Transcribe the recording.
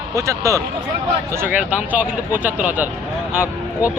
75। দর্শক, এর দাম চাওয়া কিন্তু 75,000। আর কত?